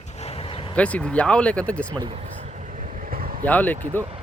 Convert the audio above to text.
Guys, ಇದು ಯಾವ lake ಅಂತ ಗೆಸ್ ಮಾಡಿ ಗೈಸ್. ಯಾವ ಲೇಕ್ ಇದು?